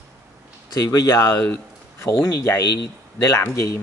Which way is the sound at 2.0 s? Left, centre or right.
Left.